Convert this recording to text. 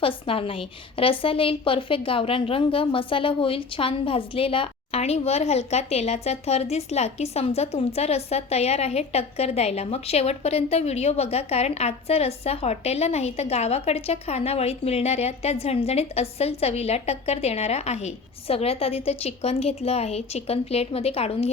फसणार नाही. रस्साला येईल परफेक्ट गावरान रंग, मसाला होईल छान भाजलेला आणि वर हलका तेलाचा थर दिसला की समजा तुमचा रस्सा तयार आहे टक्कर द्यायला. मग शेवटपर्यंत व्हिडिओ बघा, कारण आजचा रस्सा हॉटेलला नाही तर गावाकडच्या खानावळीत मिळणाऱ्या त्या झणझणीत अस्सल चवीला टक्कर देणारा आहे. सगळ्यात आधी तर चिकन घेतलं आहे, चिकन प्लेटमध्ये काढून.